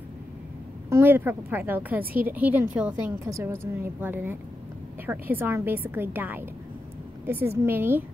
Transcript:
Only the purple part, though, because he didn't feel a thing because there wasn't any blood in it. His arm basically died. This is Minnie.